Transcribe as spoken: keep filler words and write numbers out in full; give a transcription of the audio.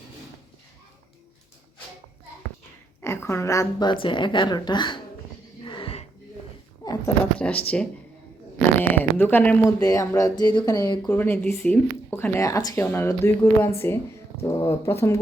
এখন রাত বাজে এগারোটা, এত রাত্রে আসছে। মানে দোকানের মধ্যে আমরা যে দোকানে কোরবানি দিছি ওখানে আজকে ওনারা দুই গরু আনছে। তো প্রথম।